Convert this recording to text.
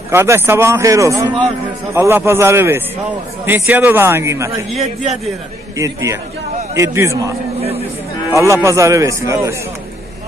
Qardaş, sabahın xeyir olsun. Allah pazarı versin. Neçəyə o dananın qiyməti? 7-yə deyirəm. 7-yə. 700 manat. Allah pazarı versin qardaş.